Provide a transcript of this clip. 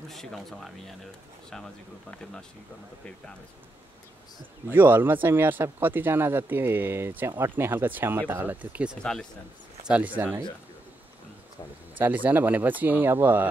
सिकाउँछौँ हामी यहाँनिर सामाजिक रूपमा, त्यो नसिकिकन त फेरि कामै छैन। यो हलमा चाहिँ मेयर साहब कतिजना जति चाहिँ अट्ने खालको क्षमता होला, त्यो के छ? 40जना। 40जना है। 40जना भनेपछि यहीँ अब।